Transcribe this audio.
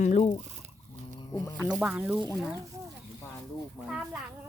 ลูก อนุบาลลูกนะ อนุบาลลูกมัน ตามหลัง